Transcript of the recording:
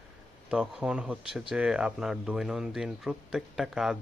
তখন হচ্ছে যে আপনার দৈনন্দিন প্রত্যেকটা কাজ।